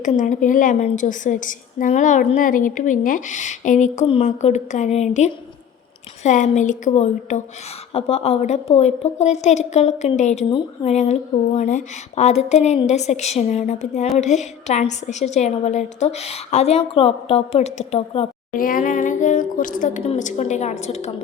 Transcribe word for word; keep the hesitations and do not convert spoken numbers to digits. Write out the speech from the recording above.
എന്നാണ്. പിന്നെ lemon juice മേടിച്ച് ഞങ്ങൾ അവിടെ നിന്ന് ഇറങ്ങിയിട്ട് പിന്നെ എനിക്കും ഉമ്മാക്കും എടുക്കാൻ വേണ്ടി ഫാമിലിക്ക് പോയിട്ടോ. അപ്പോൾ അവിടെ പോയപ്പോൾ കുറേ തിരക്കുകളൊക്കെ ഉണ്ടായിരുന്നു. അങ്ങനെ ഞങ്ങൾ പോവുകയാണ്. ആദ്യം തന്നെ എന്റെ സെക്ഷനാണ്. അപ്പോൾ ഞാൻ അവിടെ ട്രാൻസ്ലേഷൻ ചെയ്യണ പോലെ എടുത്തു. ആദ്യം ഞാൻ ക്രോപ്പ് ടോപ്പ് എടുത്തിട്ടോ. ക്രോപ്പ് ഞാനങ്ങനെ കുറച്ച് ഇതൊക്കെ ഉമ്മച്ചി കൊണ്ടുപോയി കാണിച്ചു കൊടുക്കാൻ.